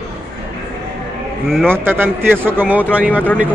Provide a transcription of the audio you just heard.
No está tan tieso como otro animatrónico.